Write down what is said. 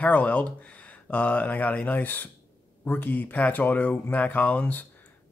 Paralleled, and I got a nice rookie patch auto, Mack Hollins.